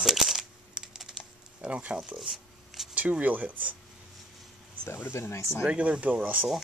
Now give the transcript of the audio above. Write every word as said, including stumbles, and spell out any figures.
Six. I don't count those. Two real hits. So that would have been a nice sign. Regular Bill Russell.